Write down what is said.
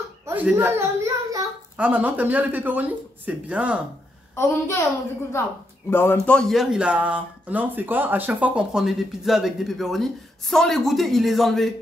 Je l'ai bien. J'aime bien ça. Ah, maintenant, t'aimes bien les pepperoni? C'est bien. En même temps, il a mangé que ça. Bah, en même temps, hier, il a... Non, c'est quoi? À chaque fois qu'on prenait des pizzas avec des pepperoni, sans les goûter, il les enlevait.